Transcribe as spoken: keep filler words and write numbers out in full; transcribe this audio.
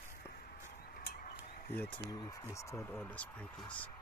Here too, we've installed all the sprinklers.